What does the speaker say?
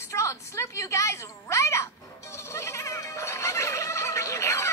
Straw and sloop you guys right up.